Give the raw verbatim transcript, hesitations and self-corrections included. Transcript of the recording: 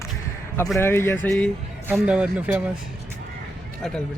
આપણે આવી ગયા છે અમદાવાદનું ફેમસ અટલ બ્રિજ.